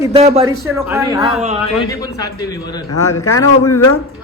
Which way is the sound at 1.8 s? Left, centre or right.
Centre.